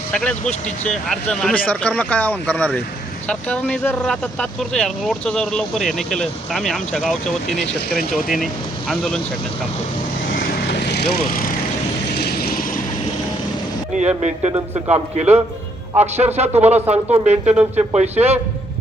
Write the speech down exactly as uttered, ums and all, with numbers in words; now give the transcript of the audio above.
सगळ्याच गोष्टीचे अडचण. तुम्ही सरकारला काय आवाहन करणार आहे? सरकारने जर आता तात्पुरतं या रोडचं जर लवकर हे नाही केलं तर आम्ही आमच्या गावच्या वतीने, शेतकऱ्यांच्या वतीने आंदोलन छेडण्याचं काम करू, एवढं. या मेंटेनन्सचं काम केलं. अक्षरशः तुम्हाला सांगतो, मेंटेनन्सचे पैसे.